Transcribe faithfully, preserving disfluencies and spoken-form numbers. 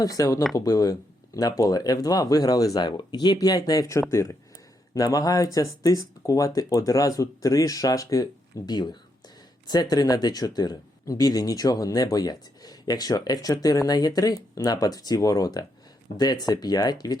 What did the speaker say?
Все одно побили на поле F два, виграли зайву. Е п'ять на F чотири. Намагаються стискувати одразу три шашки білих. Це три на D чотири. Білі нічого не бояться. Якщо F чотири на Е три, напад в ці ворота, D C п'ять від.